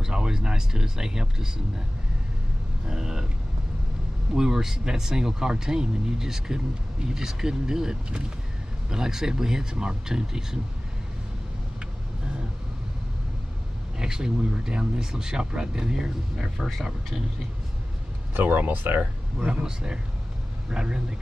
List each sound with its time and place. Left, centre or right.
0.0 s speech: centre
2.9 s speech: centre
4.4 s speech: centre
13.9 s speech: centre
18.3 s speech: right
19.6 s speech: right